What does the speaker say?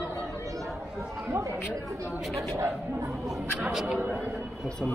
To są.